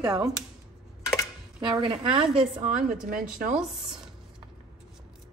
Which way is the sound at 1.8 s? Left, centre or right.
Centre.